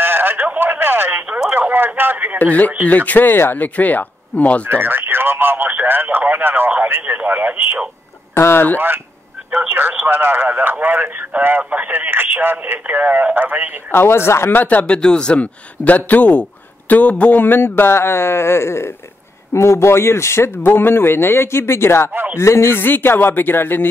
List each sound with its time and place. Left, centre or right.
0.0 s a sound: right
2.3 s speech: left
4.6 s radio: right
8.4 s speech: left
8.7 s speech: right
13.9 s speech: left
14.6 s speech: left
15.0 s speech: centre; by 22.1 s left
22.1 s speech: right
22.4 s a man's voice: left